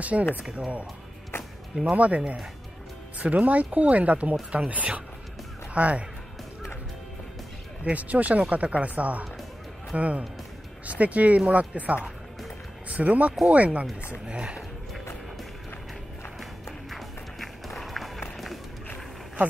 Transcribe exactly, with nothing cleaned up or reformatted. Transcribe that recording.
しいんですけど、今までね、鶴舞公園だと思ってたんですよ。はい。で、視聴者の方からさ、うん、指摘もらってさ、鶴間公園なんですよね。